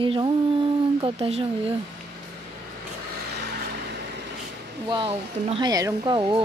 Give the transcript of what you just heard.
Rong có ta rồi. Wow, tụi nó hay vậy rong có.